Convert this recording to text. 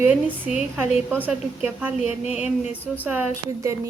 নিছি, খালি পচা টুকিয়া ফালিয়ে নিয়ে এমনি চোষা সুদ্ধা নিয়ে।